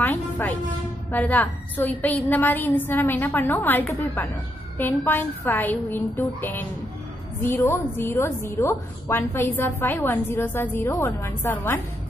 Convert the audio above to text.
5 வருதா? ஸோ இப்போ இந்த மாதிரி இருந்துச்சுன்னா நம்ம என்ன பண்ணோம்? மல்டிபிள் பண்ணணும். 10.5 into 10, 0 0 0, 1 5 are 5, 1 0 are 0, 1 1 are 1.